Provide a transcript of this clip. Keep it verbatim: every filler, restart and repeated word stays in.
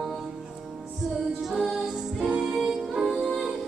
So just take my